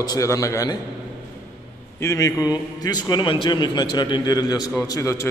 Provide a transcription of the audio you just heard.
ఏదన్నా కానీ ఇది మీకు తీసుకొని మంచిగా మీకు నచ్చినట్టు ఇంటీరియర్ చేసుకోవచ్చు. ఇది వచ్చేసి.